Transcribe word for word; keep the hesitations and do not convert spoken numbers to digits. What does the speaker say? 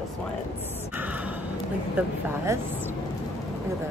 Ones. Like the vest. Look at